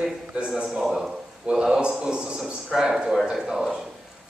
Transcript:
Business model will allow schools to subscribe to our technology.